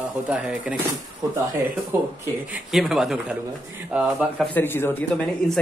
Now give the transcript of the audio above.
होता है, कनेक्शन होता है। ओके, ये मैं बाद में उठा लूंगा। काफ़ी सारी चीज़ें होती है। तो मैंने इन